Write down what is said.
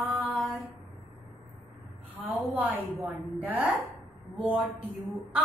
Are. How I wonder what you